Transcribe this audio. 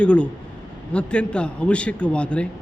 ಅತ್ಯಂತ ಅವಶ್ಯಕವಾದರೆ.